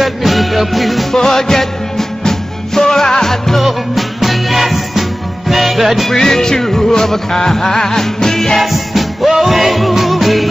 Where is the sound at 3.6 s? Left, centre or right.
Centre.